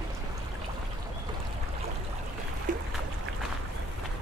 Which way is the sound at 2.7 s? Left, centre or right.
Right.